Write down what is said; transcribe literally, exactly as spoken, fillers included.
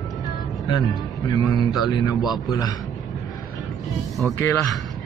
Kan, memang tak boleh nak buat apalah. Okey lah.